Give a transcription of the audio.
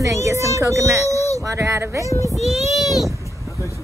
And get some coconut water out of it.